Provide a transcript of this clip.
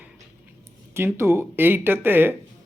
কিন্তু এইটাতে।